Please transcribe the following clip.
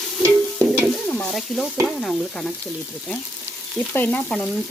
இது வந்து நம்ம அரை கிலோவுக்கு தான் நான் உங்களுக்கு கணக்கு சொல்லிகிட்ருக்கேன். இப்போ என்ன பண்ணணும்னு.